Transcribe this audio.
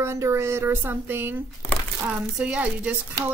under it or something. So yeah, you just color.